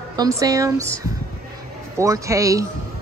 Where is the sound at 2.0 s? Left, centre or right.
Centre.